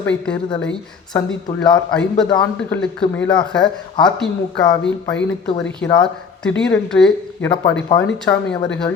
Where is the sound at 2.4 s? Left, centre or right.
Centre.